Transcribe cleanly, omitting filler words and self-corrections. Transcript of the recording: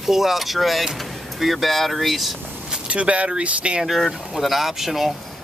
Pull out tray for your batteries. Two batteries standard with an optional.